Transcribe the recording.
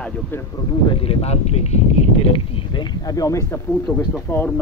Per produrre delle mappe interattive. Abbiamo messo a punto questo form.